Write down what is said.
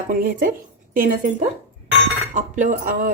टाकून घ्यायचं आहे. ते नसेल तर आपलं.